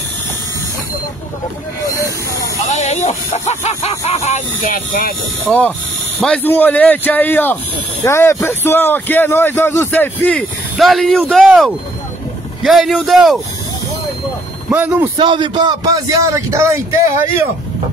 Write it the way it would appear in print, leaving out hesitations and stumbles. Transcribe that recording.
Olha aí, ó. Desgraçado. Ó, mais um olhete aí, ó. E aí, pessoal, aqui é nós do Ceifi. Dali, Nildão! E aí, Nildão? Manda um salve pra rapaziada que tá lá em terra aí, ó.